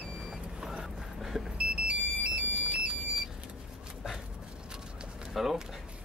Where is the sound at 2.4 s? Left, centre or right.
Right.